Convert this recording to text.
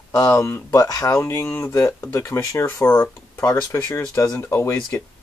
But hounding the commissioner for progress pictures doesn't always get